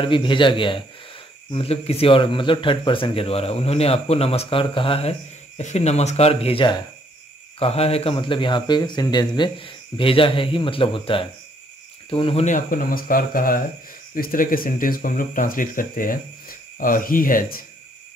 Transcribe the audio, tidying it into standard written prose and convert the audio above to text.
भी भेजा गया है, मतलब किसी और, मतलब थर्ड पर्सन के द्वारा उन्होंने आपको नमस्कार कहा है या फिर नमस्कार भेजा है। कहा है का मतलब यहाँ पे सेंटेंस में भेजा है ही मतलब होता है। तो उन्होंने आपको नमस्कार कहा है, तो इस तरह के सेंटेंस को हम लोग ट्रांसलेट करते हैं। He has.